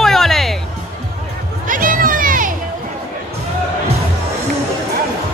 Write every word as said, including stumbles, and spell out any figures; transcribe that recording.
Ollie! Again, Ollie!